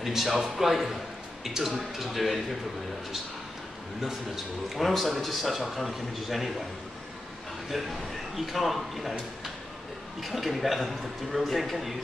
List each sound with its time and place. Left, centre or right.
0.1 s a man's voice: centre
4.7 s a man's voice: centre
7.7 s a man's voice: centre
10.2 s a man's voice: centre